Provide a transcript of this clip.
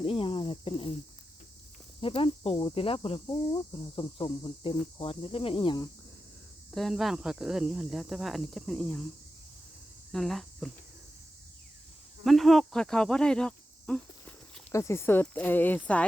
อีหยังอะไรเป็นอัน เฮ็ดบ้านปูติแล้วพุ่นน่ะปูพุ่นน่ะสมๆพุ่นเต็มคอนอยู่เลยแม่นอีหยัง แต่บ้านข่อยก็เอิ้นอยู่หั่นแหล้วแต่ว่าอันนี้จะเป็นอีหยัง นั่นละพุ่น มันหกข่อยเข้าบ่ได้ดอก ก็สิเสิร์ชไอ้สาย